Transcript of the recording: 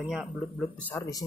Banyak belut-belut besar di sini.